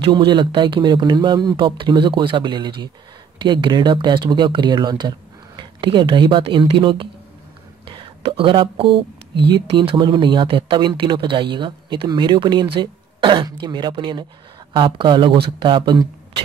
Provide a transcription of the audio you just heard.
जो मुझे लगता है कि मेरे ओपिनियन में आप टॉप 3 में से कोई सा भी ले लीजिए, ठीक है। ग्रेड अप, टेस्टबुक या करियर लॉन्चर, ठीक है। रही बात इन तीनों की, तो अगर आपको ये तीन समझ में नहीं आते हैं तब इन तीनों पे जाइएगा, नहीं तो मेरे ओपिनियन से ये मेरा ओपिनियन है, आपका अलग हो सकता है। आप इन